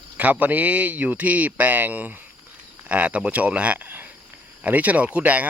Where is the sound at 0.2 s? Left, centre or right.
Centre.